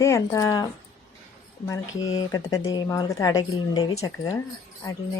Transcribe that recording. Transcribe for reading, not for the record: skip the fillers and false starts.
ఎంత మనకి పెద్ద పెద్ద మామూలుగా తాటాకిళ్ళు ఉండేవి చక్కగా. వాటిని.